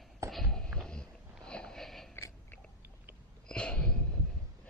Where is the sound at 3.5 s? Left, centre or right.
Centre.